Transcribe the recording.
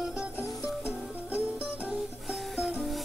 (no speech)